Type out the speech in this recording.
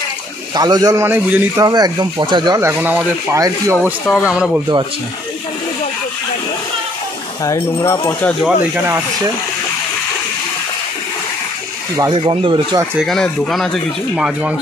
কালো জল মানেই বুঝে নিতে হবে একদম পচা জল। এখন আমাদের পায়ের কি অবস্থা হবে আমরা বলতে পারছি না। হ্যাঁ, এই নোংরা পচা জল এইখানে আসছে, কি বাজে গন্ধ বেরোচ্ছে। আচ্ছা, এখানে দোকান আছে কিছু মাছ মাংস।